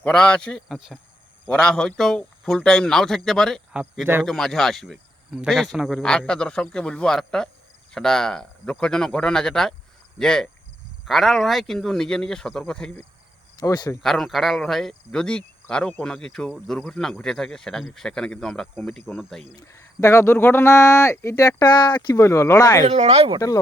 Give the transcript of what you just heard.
করা আছে। আচ্ছা। ওরা হয়তো ফুল টাইম নাও থাকতে পারে, কিন্তু হয়তো মাঝে আসবে। দেখাশোনা করবে। আরেকটা দর্শককে বলবো, আরেকটা সেটা দুঃখজনক ঘটনা যেটা, যে কাড়া লড়াই কিন্তু নিজে নিজে সতর্ক থাকবে। অবশ্যই। কারণ কাড়া লড়াই যদি কারো কোনো কিছু দুর্ঘটনা ঘটে থাকে, সেখানে কিন্তু আমরা কমিটি কোনো দায়ী নেই। দেখো, দুর্ঘটনা এটা একটা কি বলবো, লড়াই। লড়াই বটে। এটা।